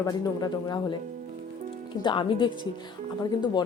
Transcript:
বাড়ি নোংরা টোংরা হলে। কিন্তু আমি দেখছি আমার কিন্তু।